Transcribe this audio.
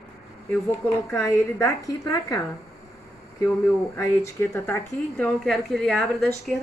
Eu vou colocar ele daqui pra cá, porque a etiqueta tá aqui, então eu quero que ele abra da esquerda.